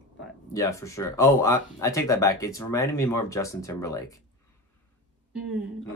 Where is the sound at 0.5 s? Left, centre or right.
Centre.